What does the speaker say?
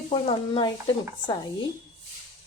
ഇപ്പോൾ നന്നായിട്ട് മിക്സായി.